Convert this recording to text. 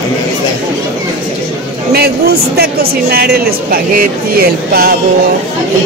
Me gusta cocinar el espagueti, el pavo.